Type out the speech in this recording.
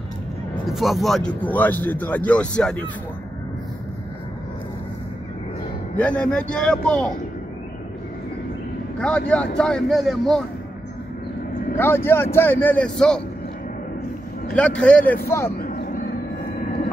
Il faut avoir du courage de draguer aussi à des fois. Bien-aimé, Dieu est bon. Car Dieu a tant aimé le monde. Car Dieu a tant aimé les hommes. Il a créé les femmes.